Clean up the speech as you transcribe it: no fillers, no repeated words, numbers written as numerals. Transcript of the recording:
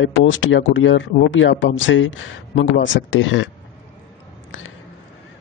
Post या courier, वो भी आप हमसे मंगवा सकते हैं।